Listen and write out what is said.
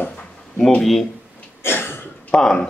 Mówi Pan.